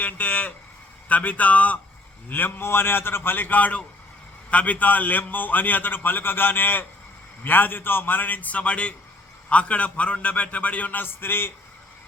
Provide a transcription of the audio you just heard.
అంటే తబితా లెమ్ము అని అతడు పలికాడు. తబితా లెమ్ము అని అతడు పలుకగానే వ్యాధితో మరణించబడి అక్కడ పరుండబెట్టబడి ఉన్న స్త్రీ.